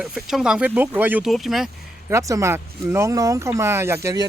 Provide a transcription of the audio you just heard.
ช่องทาง Facebook หรือว่า YouTube ใช่ไหมรับสมัครน้องๆเข้ามาอยากจะเรียน